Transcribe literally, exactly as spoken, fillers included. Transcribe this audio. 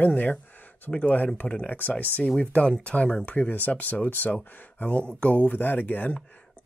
In there. So let me go ahead and put an X I C. We've done timer in previous episodes, so I won't go over that again.